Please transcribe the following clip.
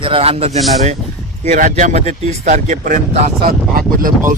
जरा अंदाज देणार आहे की राज्यामध्ये 30 तारखेपर्यंत असाच भाग बदलत पाऊस.